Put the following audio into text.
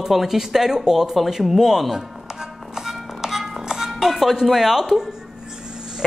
Alto-falante estéreo ou alto-falante mono. O alto-falante não é alto,